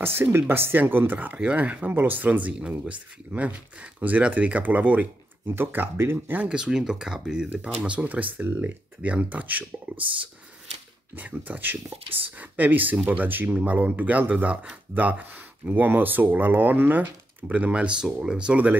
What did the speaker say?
Fa sempre il bastian contrario, eh? Fa un po' lo stronzino in questi film, eh? Considerati dei capolavori intoccabili, e anche sugli intoccabili di De Palma solo tre stellette, di Untouchables. The Untouchables. Beh, visti un po' da Jimmy Malone, più che altro da uomo solo, Alone, non prende mai il sole, solo delle